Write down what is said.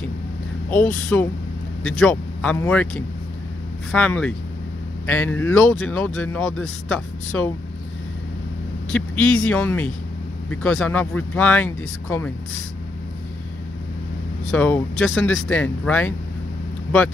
Also the job I'm working, family, and loads and loads and other stuff. So keep easy on me because I'm not replying these comments. So just understand, right? But